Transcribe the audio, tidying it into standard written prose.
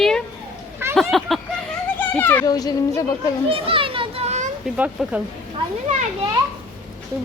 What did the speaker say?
Hiç öyle ojenimize bakalım. Bir bak bakalım. Anne nerede?